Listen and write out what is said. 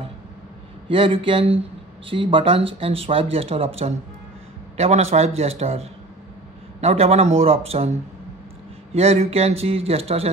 Here you can see buttons and swipe gesture option. Tap on a swipe gesture. Now tap on a more option. Here you can see gestures.